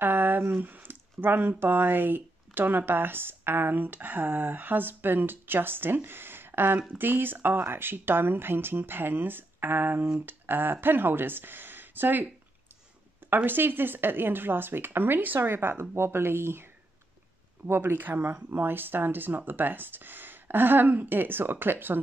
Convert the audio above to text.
run by Donna Bass and her husband Justin. These are actually diamond painting pens and penholders. So I received this at the end of last week. I'm really sorry about the wobbly, wobbly camera. My stand is not the best. It sort of clips on.